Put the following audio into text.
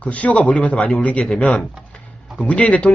그 수요가 몰리면서 많이 올리게 되면 그 문재인 대통령.